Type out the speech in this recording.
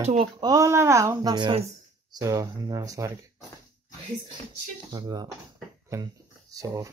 To walk all around, that's why. So now it's like that. Can sort of.